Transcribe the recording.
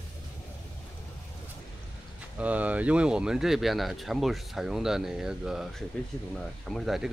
因为我们这边呢，全部是采用的那个水肥系统呢，全部是在这个。